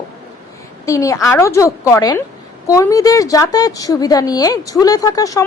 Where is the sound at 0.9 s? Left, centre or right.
Centre.